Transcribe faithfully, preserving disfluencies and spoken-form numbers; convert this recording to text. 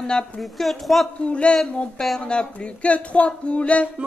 N'a plus que trois poulets, mon père n'a plus que trois poulets.